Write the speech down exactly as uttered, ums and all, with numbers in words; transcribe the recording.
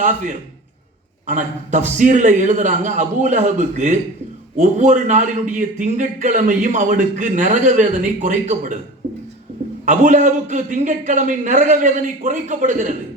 காஃபிர். ஆனா தஃப்சீர்ல எழுதுறாங்க, அபூலஹபுக்கு ஒவ்வொரு நாளினுடைய திங்கட்கிழமையும் அவனுக்கு நரக வேதனை குறைக்கப்படுது. அபூலஹபுக்கு திங்கட்கிழமை நரக வேதனை குறைக்கப்படுகிறது.